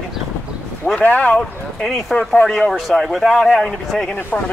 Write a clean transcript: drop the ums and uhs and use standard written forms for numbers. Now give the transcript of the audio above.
Without any third-party oversight, without having to be taken in front of a